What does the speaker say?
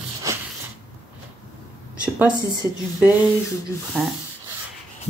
Je sais pas si c'est du beige ou du brun.